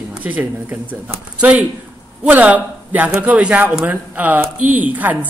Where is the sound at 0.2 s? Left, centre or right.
Right.